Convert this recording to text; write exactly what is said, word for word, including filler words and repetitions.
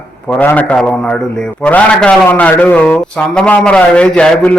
పురాణ కాలం నాడు లేవు. పురాణ కాలం నాడు చందమామ రావే జాబిల్లి.